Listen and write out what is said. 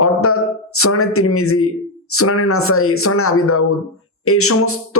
অর্থাৎ সুনানে তিরমিজি, সুনানে নাসাই, সুনানে আবি দাউদ, এই সমস্ত